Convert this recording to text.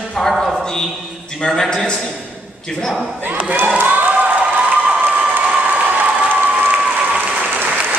Part of the Merrimack Dance Team. Give it up. Thank you very much.